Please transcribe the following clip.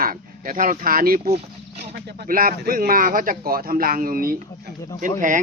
แต่ถ้าเราทานี้ปุ๊บ เวลาผึ้งมาเขาจะเกาะทำรังตรงนี้ เป็นแผง